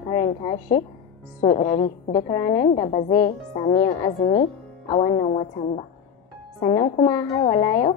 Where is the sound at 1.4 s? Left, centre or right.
Left.